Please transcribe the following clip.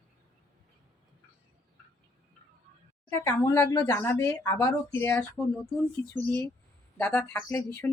এটা কেমন লাগলো জানাবে। আবারও ফিরে আসবো নতুন কিছু নিয়ে। দাদা থাকলে ভীষণ।